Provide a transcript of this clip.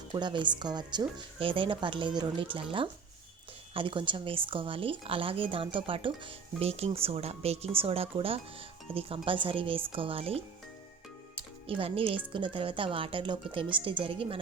కూడా వేసుకోవచ్చు, ఏదైనా పర్లేదు రెండిట్లల్లా. అది కొంచెం వేసుకోవాలి. అలాగే దాంతోపాటు బేకింగ్ సోడా కూడా అది కంపల్సరీ వేసుకోవాలి. ఇవన్నీ వేసుకున్న తర్వాత వాటర్లో ఒక కెమిస్ట్రీ జరిగి మన.